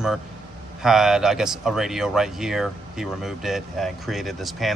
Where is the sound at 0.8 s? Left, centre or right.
Centre.